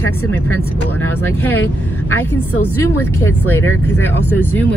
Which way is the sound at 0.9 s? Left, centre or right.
Left.